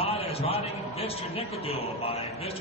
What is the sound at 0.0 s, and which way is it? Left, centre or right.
A man's voice, centre.